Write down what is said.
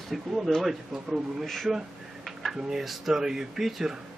Стекло, давайте попробуем еще. У меня есть старый Юпитер.